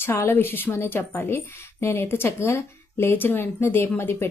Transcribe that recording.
చాలా విశేషమనే చెప్పాలి. నేనైతే చక్కగా లేచిన వెంటనే దీపం అది.